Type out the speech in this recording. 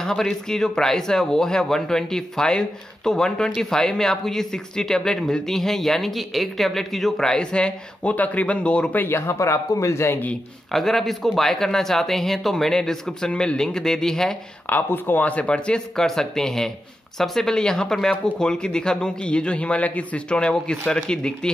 यहाँ पर इसकी जो प्राइस है वो है 125। तो 125 में आपको ये 60 टैबलेट मिलती हैं, यानी कि एक टैबलेट की जो प्राइस है वो तकरीबन 2 रुपये यहाँ पर आपको मिल जाएंगी। अगर आप इसको बाय करना चाहते हैं तो मैंने डिस्क्रिप्शन में लिंक दे दी है, आप उसको वहाँ से परचेस कर सकते हैं। सबसे पहले यहाँ पर मैं आपको खोल के दिखा दूं कि ये जो हिमालय की सिस्टोन है वो किस तरह की दिखती।